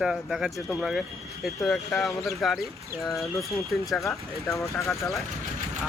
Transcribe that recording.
দেখাচ্ছি তোমরাকে। এই তো একটা আমাদের গাড়ি, লক্ষ্মী 3 চাকা, এটা আমার কাকা চালায়।